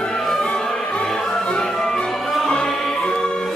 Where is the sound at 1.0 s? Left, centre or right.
Centre.